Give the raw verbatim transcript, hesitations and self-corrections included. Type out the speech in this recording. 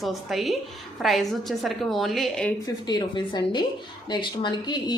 వస్తాయి. ప్రైస్ వచ్చేసరికి only eight fifty rupees అండి. నెక్స్ట్ మనకి ఈ.